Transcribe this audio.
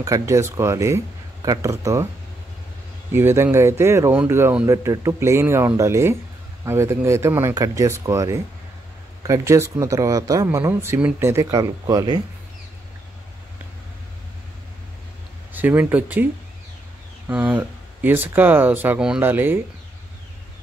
Cut చేసుకోవాలి కట్టర్తో. ఈ విధంగా అయితే రౌండ్గా ఉండేటట్టు ప్లెయిన్గా ఉండాలి. ఆ విధంగా అయితే మనం కట్ చేసుకోవాలి. కట్ చేసుకున్న తర్వాత మనం సిమెంట్ని అయితే కలుపుకోవాలి. సిమెంట్ వచ్చి ఇసుక సగం ఉండాలి.